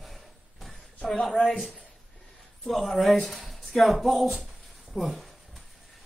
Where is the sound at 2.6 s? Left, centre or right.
Centre.